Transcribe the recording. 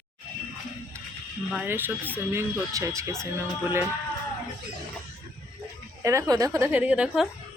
বাইরে সব সুইমিং করছে আজকে সুইমিং পুলে। এ দেখো দেখো দেখো, এদিকে দেখো।